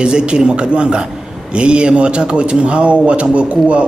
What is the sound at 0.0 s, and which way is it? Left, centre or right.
Speech, right.